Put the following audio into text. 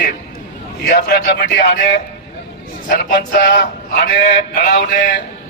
यात्रा कमिटी आणि सरपंच आणि तळावणे.